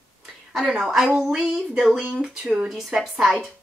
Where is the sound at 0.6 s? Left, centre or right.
Centre.